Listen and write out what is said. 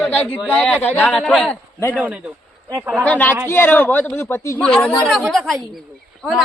કાંઈ ગીત ગાય કે કાંઈ ના, ના, નહીં દઉં, નહીં દઉં. એ કલાકાર નાચકી યાર, હવે તો બધું પતી ગયું હવે. મારું રાખો તખાજી. હવે.